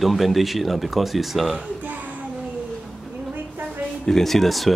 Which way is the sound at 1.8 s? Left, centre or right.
Right.